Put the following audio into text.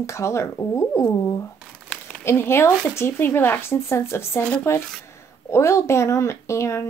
Color. Ooh. Inhale the deeply relaxing scents of sandalwood, olibanum, and